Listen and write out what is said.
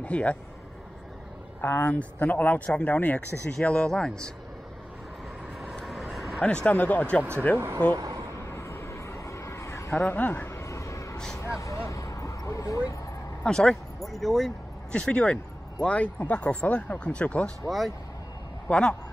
Here, and they're not allowed to have them down here because this is yellow lines. I understand they've got a job to do, but I don't know. What are you doing? I'm sorry? What are you doing? Just videoing. Why? Oh, back off, fella. Don't come too close. Why? Why not?